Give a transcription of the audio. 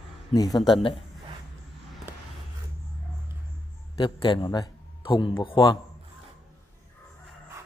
Nỉ phân tần đấy. Tiếp kèn còn đây, thùng và khoang.